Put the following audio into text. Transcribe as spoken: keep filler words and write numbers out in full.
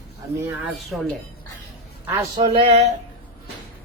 আমি আসলে আসলে।